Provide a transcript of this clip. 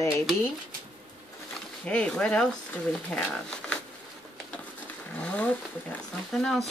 Baby. Okay, what else do we have? Oh, we got something else.